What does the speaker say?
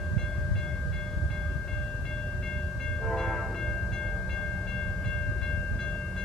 (no speech)